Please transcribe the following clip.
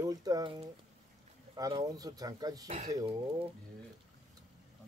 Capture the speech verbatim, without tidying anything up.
매월당 아나운서 잠깐 쉬세요. 예.